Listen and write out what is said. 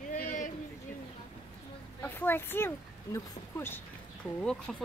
Fuasil. Nuk fukush. Po, ka.